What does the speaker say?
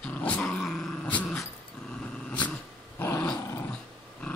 (no speech)